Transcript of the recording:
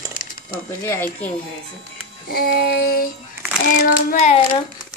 Popeye, ¿quién es ese? El bombero.